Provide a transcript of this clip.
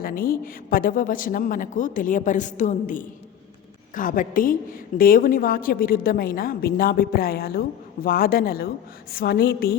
అని 10వ వచనం మనకు తెలియపరుస్తుంది. కాబట్టి దేవుని వాక్య విరుద్ధమైన భిన్నాభిప్రాయాలు, వాదనలు, స్వనీతి.